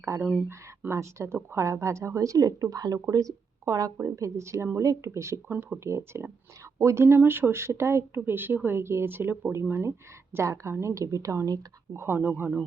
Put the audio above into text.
কারণ মাছটা তো খড়া ভাজা হয়েছিল, একটু ভালো করে কড়া করে ভেজেছিলাম বলে একটু বেশিক্ষণ ফুটিয়েছিলাম। ওই দিন আমার সর্ষেটা একটু বেশি হয়ে গিয়েছিলো পরিমাণে, যার কারণে গ্রেভিটা অনেক ঘন ঘন।